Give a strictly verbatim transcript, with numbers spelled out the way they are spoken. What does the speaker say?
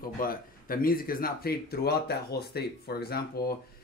But the music is not played throughout that whole state. For example,